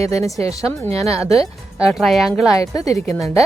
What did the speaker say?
ചെയ്തതിന് ശേഷം ഞാൻ അത് ട്രയാങ്കിളായിട്ട് തിരിക്കുന്നുണ്ട്.